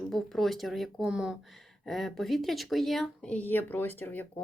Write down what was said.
Був простір, в якому повітрячко є, і є простір, в якому